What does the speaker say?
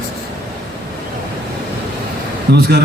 നമസ്കാരം.